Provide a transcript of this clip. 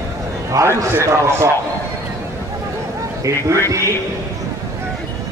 ଆୟୁଷ ଏକାଦଶ। এই দুইটি।